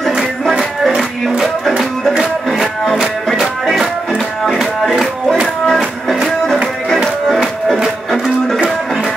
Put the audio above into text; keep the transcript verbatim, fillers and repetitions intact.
Is my galaxy. Welcome to the club now. Everybody up now. You got it going on until the break of dawn. Welcome to the club now.